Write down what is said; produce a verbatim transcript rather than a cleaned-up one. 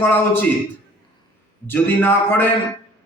করা উচিত। যদি না করেন।